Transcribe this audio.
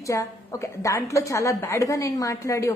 Okay, దాంట్లో చాలా bad గా నేను మాట్లాడి.